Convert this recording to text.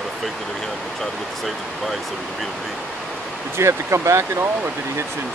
Faked it at him and tried to get the safety device so we could beat him deep. Did you have to come back at all, or did he hit you and